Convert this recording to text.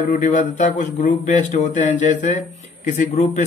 रूढ़िबद्धता कुछ group based होते हैं, जैसे किसी ग्रुप पे।